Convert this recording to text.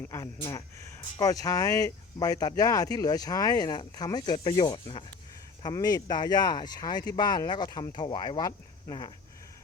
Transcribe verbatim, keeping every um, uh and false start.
อันนะ ก็ใช้ใบตัดหญ้าที่เหลือใช้นะทำให้เกิดประโยชน์นะ ทำมีดดาหญ้าใช้ที่บ้านแล้วก็ทำถวายวัดนะฮะ